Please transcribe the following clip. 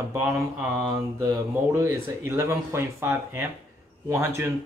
The bottom on the motor is 11.5 amp, 100.